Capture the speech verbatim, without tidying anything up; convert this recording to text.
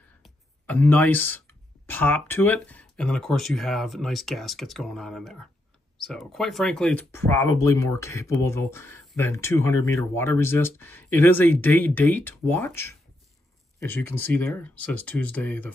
A nice pop to it. And then, of course, you have nice gaskets going on in there. So quite frankly, it's probably more capable than two hundred meter water resist. It is a day date watch. As you can see there, it says Tuesday the